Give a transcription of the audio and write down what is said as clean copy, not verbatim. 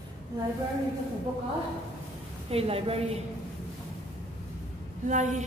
Library ka hmu bawk a, hei library lai hi.